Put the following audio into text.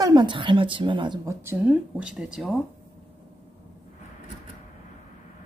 색깔만 잘 맞추면 아주 멋진 옷이 되죠.